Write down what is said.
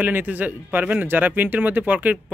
নিতে পারবেন। যারা প্রিন্টের মধ্যে পকেট।